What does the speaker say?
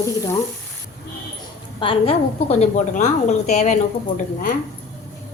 கொதிக்கிட்டோம். பாருங்கள், உப்பு கொஞ்சம் போட்டுக்கலாம். உங்களுக்கு தேவையான உப்பு போட்டுக்கோங்க.